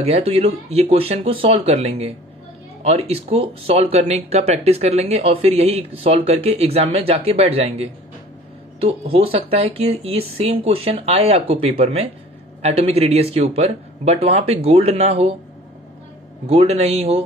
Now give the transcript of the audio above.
गया है, तो ये लोग ये क्वेश्चन को सॉल्व कर लेंगे और इसको सॉल्व करने का प्रैक्टिस कर लेंगे और फिर यही सॉल्व करके एग्जाम में जाके बैठ जाएंगे। तो हो सकता है कि ये सेम क्वेश्चन आए आपको पेपर में एटॉमिक रेडियस के ऊपर, बट वहां पे गोल्ड ना हो, गोल्ड नहीं हो।